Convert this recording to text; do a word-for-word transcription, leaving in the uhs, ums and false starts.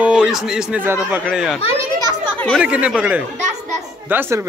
ओ इसने इसने ज्यादा पकड़े यार। मैंने भी दस पकड़े। तूने कितने पकड़े? दस दस। दस रुपए।